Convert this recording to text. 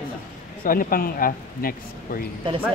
So ano pang next for you?